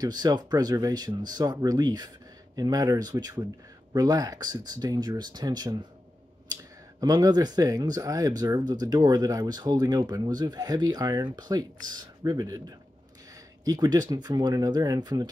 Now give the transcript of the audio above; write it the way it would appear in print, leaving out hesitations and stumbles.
Of self-preservation sought relief in matters which would relax its dangerous tension. Among other things, I observed that the door that I was holding open was of heavy iron plates, riveted, equidistant from one another and from the